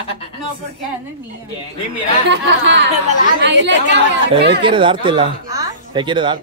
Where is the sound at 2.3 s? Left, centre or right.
Right.